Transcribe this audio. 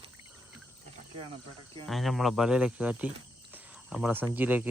അതിനെ നമ്മളെ വലയിലേക്ക് കാറ്റി നമ്മളെ സഞ്ചിയിലേക്ക്.